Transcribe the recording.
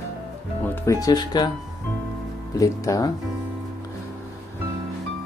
Вот вытяжка, плита.